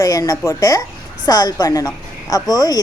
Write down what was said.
எண்ணை போட்டு சால்வ் பண்ணணும். அப்போது.